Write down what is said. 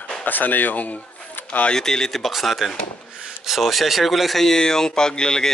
Kasa na yung utility box natin. So, share ko lang sa inyo yung paglalagay.